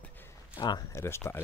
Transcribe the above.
A reszta.